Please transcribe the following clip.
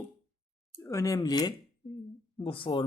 Önemli bu form.